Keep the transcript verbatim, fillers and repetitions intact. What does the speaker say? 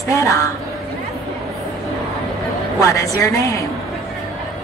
Espera. What is your name?